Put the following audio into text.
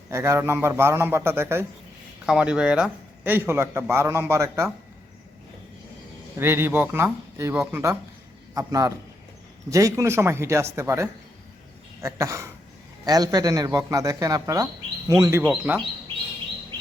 11 number, 12 নাম্বারটা দেখাই খামারি ভাইয়েরা। এই হলো একটা 12 নাম্বার একটা রেডি বকনা। এই বকনাটা আপনার যেই কোনো সময় হিটে আসতে পারে। একটা এল প্যাটার্নের বকনা দেখেন আপনারা, মুন্ডি বকনা।